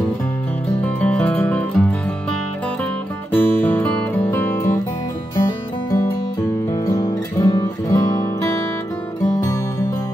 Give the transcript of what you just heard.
(no speech)